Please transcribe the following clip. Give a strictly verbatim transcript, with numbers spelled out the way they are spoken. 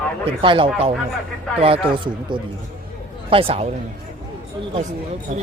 เป็นควายเราเก่านะครับตัวตัวสูงตัวดี ควายสาวเลยนะ ตัวนี้ตัวผู้ครับตัวนี้